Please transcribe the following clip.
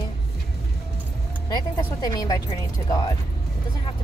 And I think that's what they mean by turning to God. It doesn't have to